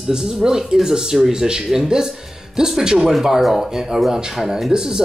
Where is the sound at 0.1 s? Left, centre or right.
Centre.